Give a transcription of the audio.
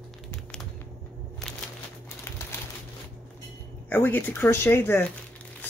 Oh, we get to crochet the